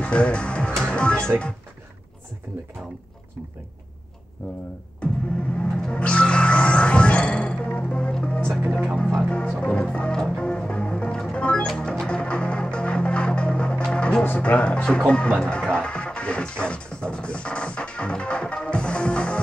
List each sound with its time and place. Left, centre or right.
0.0 s music: left
5.0 s music: left
14.4 s speech: left